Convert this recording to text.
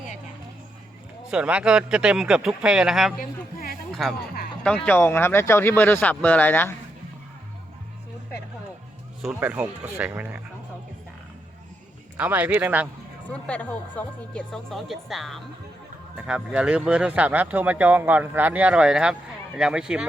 ส่วนมากก็จะเต็มเกือบทุกเพนะครับ เต็มทุกแพต้อง ครับ จองค่ะ ต้องจองนะครับ และจองที่เบอร์โทรศัพท์เบอร์อะไรนะ 086 086ใส่ไม่ได้ 2273 เอาใหม่พี่ดัง 086 247 2273 ๆนะครับ อย่าลืมเบอร์โทรศัพท์นะครับ โทรมาจองก่อนร้านนี้อร่อยนะครับ ยังไม่ชิม